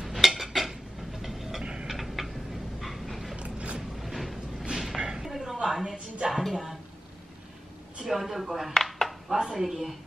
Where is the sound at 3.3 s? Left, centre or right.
Right.